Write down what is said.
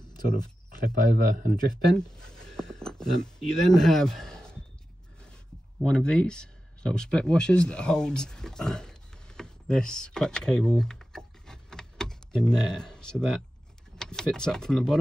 Sort of clip over and a drift pin. You then have one of these little split washers that holds this clutch cable in there, so that fits up from the bottom.